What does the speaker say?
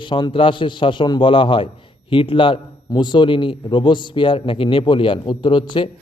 সন্ত্রাসের শাসন বলা হয়? হিটলার, মুসোলিনি, রোবসপিয়ার নাকি নেপোলিয়ন? উত্তর হচ্ছে